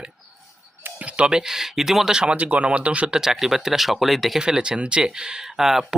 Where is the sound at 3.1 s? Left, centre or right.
Centre.